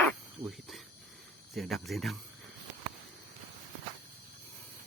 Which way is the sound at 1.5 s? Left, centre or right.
Centre.